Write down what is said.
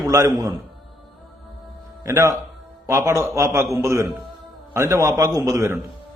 പിള്ളേർ 3 ഉണ്ട്. എന്റെ വാപ്പാടെ വാപ്പാക്ക് 9 പേരുണ്ട്. അതിന്റെ വാപ്പാക്ക് 9 പേരുണ്ട്.